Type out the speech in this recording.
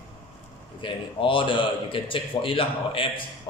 You can check for it lah, or apps.